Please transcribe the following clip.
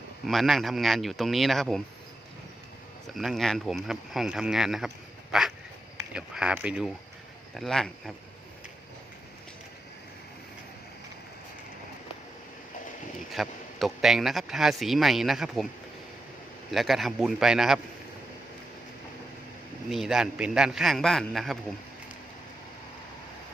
มานั่งทำงานอยู่ตรงนี้นะครับผม สำนักงานผมครับห้องทำงานนะครับไป เดี๋ยวพาไปดู ด้านล่างครับ นี่ครับตกแต่งนะครับทาสีใหม่นะครับผม แล้วก็ทำบุญไปนะครับ นี่ด้านเป็นด้านข้างบ้านนะครับผม